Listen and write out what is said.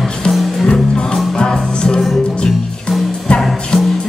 Le temps passe, tic, tac.